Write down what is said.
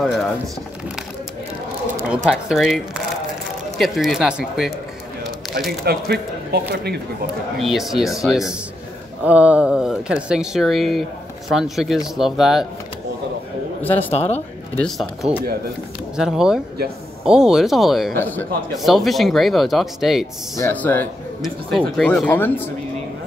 Oh yeah. We'll pack 3. Get through these nice and quick. Yeah. I think a quick box opening is a good box opening. Yes. Cat of Sanctuary, front triggers, love that. Was that a starter? It is a starter, cool. Yeah, is that a holo? Yes. Oh, it is a holo. That's a good card to get. Selfish Engraver, Dark States. Yeah, so Mr. Cool, great. All your comments?